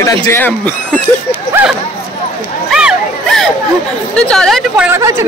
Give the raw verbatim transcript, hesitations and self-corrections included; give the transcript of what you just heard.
এটা জ্যাম। তো চলো একটু পরে কথা হচ্ছে।